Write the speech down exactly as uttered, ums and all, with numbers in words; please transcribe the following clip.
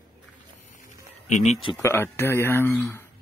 Ini juga ada yang.